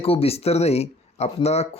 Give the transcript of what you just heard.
को बिस्तर नहीं, अपना।